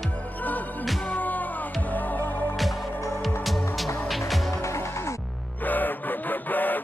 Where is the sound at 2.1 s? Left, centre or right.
Left.